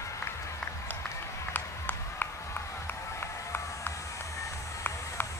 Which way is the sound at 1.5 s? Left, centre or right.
Left.